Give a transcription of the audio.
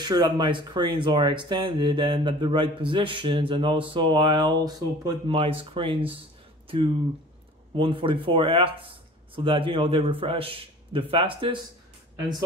Sure that my screens are extended and at the right positions, and also I also put my screens to 144 Hertz so that, you know, they refresh the fastest. And so